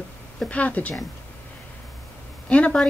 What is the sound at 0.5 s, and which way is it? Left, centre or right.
Speech, centre.